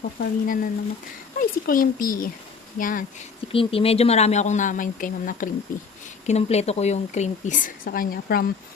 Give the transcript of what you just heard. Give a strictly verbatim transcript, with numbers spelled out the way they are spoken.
Farina na naman. Ay, si Cream Tea. Yan. Si Cream Tea. Medyo marami akong na-mind kay ma'am na cream tea. Kinumpleto ko yung cream teas sa kanya. From